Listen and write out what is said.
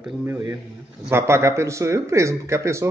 Pelo meu erro, né? Vai pagar pelo seu erro mesmo, porque a pessoa